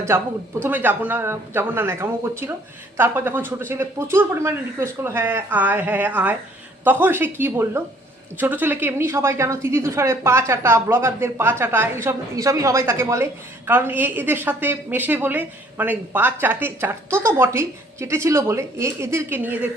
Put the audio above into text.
যাবো, প্রথমে যাবো না যাবো না ন্যাকামো করছিল। তারপর যখন ছোটো ছেলে প্রচুর পরিমাণে রিকোয়েস্ট করলো, হ্যাঁ আয়, হ্যাঁ আয়, তখন সে কী বললো, ছোটো ছেলেকে এমনি সবাই জানো তিথি তুষারের পা চাটা, ব্লগারদের পা চাটা, এইসবই সবাই তাকে বলে, কারণ এদের সাথে মেশে বলে, মানে পা চাটতো তো বটেই, চেটেছিল বলে এদেরকে নিয়ে এদের।